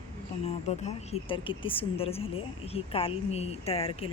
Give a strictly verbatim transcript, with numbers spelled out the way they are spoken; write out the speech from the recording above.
पण बघा, ही तर किती सुंदर झाली आहे. ही काल मी तयार केली.